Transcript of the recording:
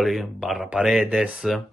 Barra Paredes.